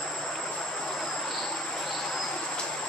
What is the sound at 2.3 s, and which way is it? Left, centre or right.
Train, left.